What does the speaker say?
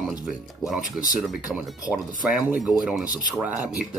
Vineyard. Why don't you consider becoming a part of the family? Go ahead on and subscribe. Hit